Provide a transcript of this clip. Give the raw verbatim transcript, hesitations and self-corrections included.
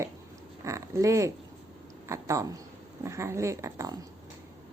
เลข อะตอมนะคะเลขอะตอม